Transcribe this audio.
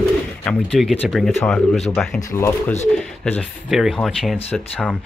And we do get to bring a tiger grizzle back into the loft because there's a very high chance that